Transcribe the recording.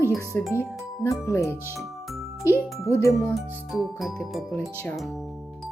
Їх собі на плечі і будемо стукати по плечах.